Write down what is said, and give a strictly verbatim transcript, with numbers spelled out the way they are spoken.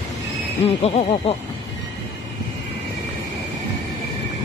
うん、ここ、ここ。